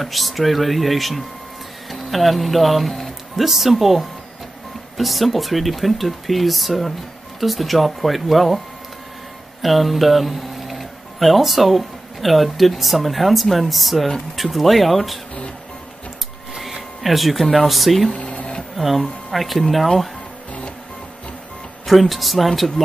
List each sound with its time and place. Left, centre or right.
0.0 s speech: centre
9.6 s speech: centre
17.0 s speech: centre
18.1 s printer: left
18.8 s speech: centre
21.8 s speech: centre